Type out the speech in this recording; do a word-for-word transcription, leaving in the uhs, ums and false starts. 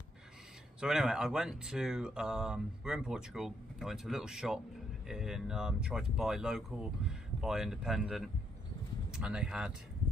So anyway, I went to, um, we're in Portugal, I went to a little shop in, um, tried to buy local, buy independent, and they had